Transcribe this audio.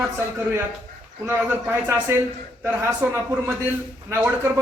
वाटचाल करूयात. कुणाला जर पाहायचा असेल तर हा सोनापूरमधील नावडकर.